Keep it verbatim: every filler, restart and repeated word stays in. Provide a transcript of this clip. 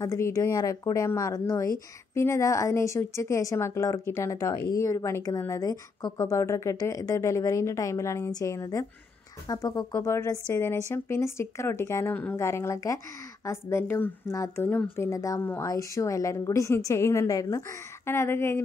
അത് വീഡിയോ ഞാൻ റെക്കോർഡ് ചെയ്യാൻ മറന്നുപോയി. പിന്നെ ഇതാ അതിനുശേഷം ഉച്ചയ്ക്ക് ശേഷം മക്കളെ ഉറക്കിയിട്ടാണ് കേട്ടോ ഈ ഒരു പണിക്ക് നിന്നത്. കൊക്കോ പൗഡറൊക്കെ ഇട്ട് ഇത് ഡെലിവറീന്റെ ടൈമിലാണ് ഞാൻ ചെയ്യുന്നത്. അപ്പോൾ cocoa powder dust ചെയ്തതിന് ശേഷം പിന്നെ സ്റ്റിക്കർ ഒട്ടിക്കാനും കാര്യങ്ങളൊക്കെ ഹസ്ബൻഡും നാത്തൂനും പിന്നെ ഇതാ ഐഷും എല്ലാവരും കൂടി ചെയ്യുന്നുണ്ടായിരുന്നു. അങ്ങനെ അതൊക്കെ കഴിഞ്ഞ്.